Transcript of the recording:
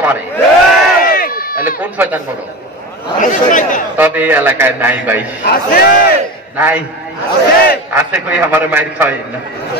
মারে। তাহলে কোন শয়তান বড়? তবে এই এলাকায় নাই ভাই, নাই আছে কই আমার মায়ের খাওয়াই না।